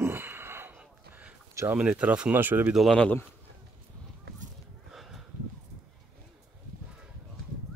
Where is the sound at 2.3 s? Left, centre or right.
Right.